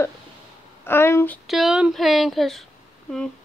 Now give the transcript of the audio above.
I'm still in pain because.